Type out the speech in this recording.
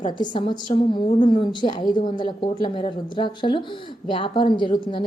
ప్రతి సంవత్సరము 300 నుంచి 500 కోట్ల మేర రుద్రాక్షలు వ్యాపారం జరుగుతుందని.